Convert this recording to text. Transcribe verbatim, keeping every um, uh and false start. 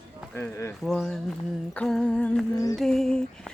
예, 예. 원컨대.